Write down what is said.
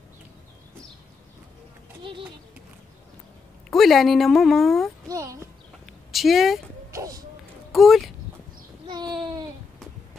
گلن اینا مامان؟ چیه؟ گل.